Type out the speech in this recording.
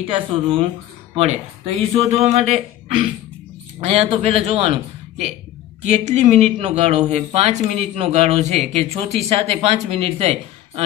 Theta શોધવું પડે. તો એ શોધવા માટે અહીંયા તો પહેલાં જોવાનું કે કેટલી મિનિટનો ગાળો છે. 5 મિનિટનો ગાળો છે કે 6થી 7 એ 5 મિનિટ થાય.